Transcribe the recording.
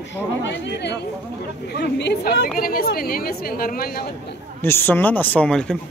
Men sawdager emespen, ne emespen, нормально alıppan. Neshe somnan? Assalawma áleykum.